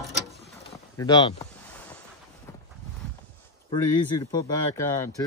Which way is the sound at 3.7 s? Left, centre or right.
Centre.